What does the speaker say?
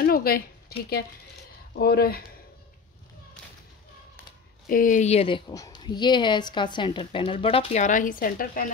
हो गए, ठीक है। और ये देखो, ये है इसका सेंटर पैनल, बड़ा प्यारा ही सेंटर पैनल।